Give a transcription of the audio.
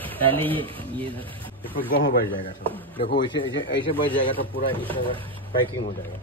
पहले ये इसमें गेहूँ बैठ जाएगा सब। देखो ऐसे ऐसे ऐसे बैठ जाएगा तो पूरा इस तरह पैकिंग हो जाएगा।